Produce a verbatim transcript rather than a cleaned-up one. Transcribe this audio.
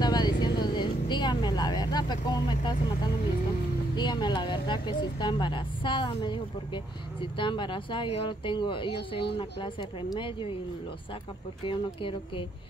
Estaba diciendo, de, dígame la verdad, pues cómo me está matando mi estómago. Dígame la verdad que si está embarazada, me dijo, porque si está embarazada yo tengo, yo sé una clase de remedio y lo saca, porque yo no quiero que